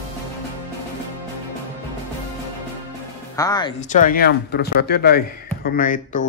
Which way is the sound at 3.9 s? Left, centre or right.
Left.